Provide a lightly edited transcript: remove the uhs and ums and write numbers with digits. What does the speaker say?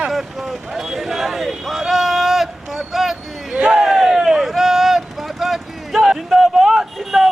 Bharat Mata key Bharat Mata key. Zindabad.